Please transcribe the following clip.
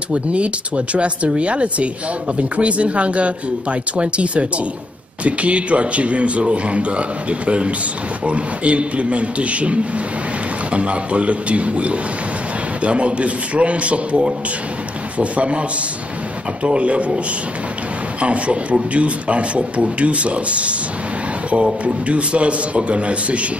Would need to address the reality of increasing hunger by 2030. The key to achieving zero hunger depends on implementation and our collective will. There must be strong support for farmers at all levels and for producers or producers organizations.